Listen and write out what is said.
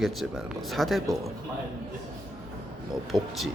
겠지만 뭐 4대 보험, 뭐 복지.